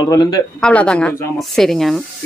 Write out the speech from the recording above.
ரூபாயிலேருந்து. அவ்வளோதாங்க. சரிங்க.